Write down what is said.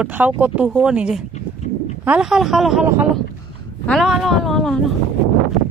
ઠાવકો તું હો ની જે. હાલો હાલો હાલો હાલો હાલો હાલો હાલો હાલો હાલો હાલો.